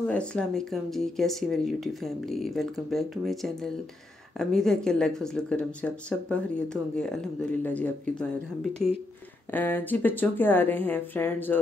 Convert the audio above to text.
अस्सलाम वालेकुम जी, कैसी मेरी YouTube family, welcome back to my channel। उम्मीद है कि अल्लाह के फज़ल करम से आप सब बखैरियत होंगे। अल्हम्दुलिल्लाह जी, आपकी दुआएं और हम भी ठीक। जी बच्चों के आ रहे हैं फ्रेंड्स।